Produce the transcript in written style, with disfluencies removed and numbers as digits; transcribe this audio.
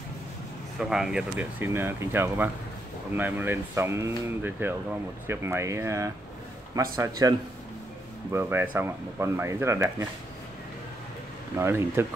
Shop hàng Nhiệt Độ Điện xin kính chào các bác. Hôm nay mình lên sóng giới thiệu các bác một chiếc máy massage chân vừa về xong ạ, một con máy rất là đẹp nhé. Nói là hình thức.